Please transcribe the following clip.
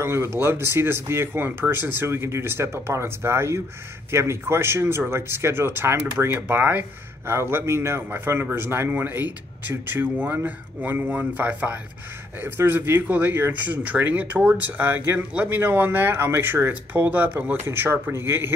Certainly would love to see this vehicle in person so we can do to step up on its value. If you have any questions or would like to schedule a time to bring it by, let me know. My phone number is 918-221-1155. If there's a vehicle that you're interested in trading it towards, again, let me know on that. I'll make sure it's pulled up and looking sharp when you get here.